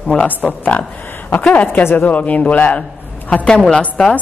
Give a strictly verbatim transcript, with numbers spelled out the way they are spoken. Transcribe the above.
Mulasztottál. A következő dolog indul el. Ha te mulasztasz,